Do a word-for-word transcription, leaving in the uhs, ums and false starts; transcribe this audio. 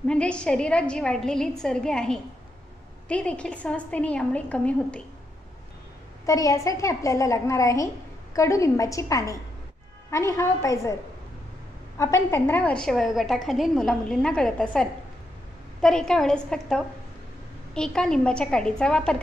म्हणजे शरीरात जी वाढलेली चरबी आहे ती देखील सहजतेने यामुळे कमी होते. तर यासाठी आपल्याला लागणार आहे कडुलिंबाची पाने. आणि हा उपाय जर आपण पंधरा वर्ष वयोगटाखालील मुलामुलींना करत असाल तर एका वेळेस फक्त एका लिंबाच्या काडीचा वापर.